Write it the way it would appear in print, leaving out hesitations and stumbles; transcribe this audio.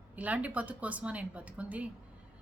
ఇలాంటి బతుకు కోసమా నేను బతుకుంది?